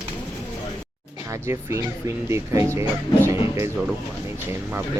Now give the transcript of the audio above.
આ જે ફીણ ફીણ દેખાય છે એ આપણું સેનિટાઈઝ વાળું પાણી છે. એમાં આપણે.